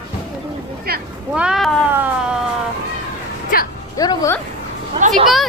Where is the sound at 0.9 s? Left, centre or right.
Right.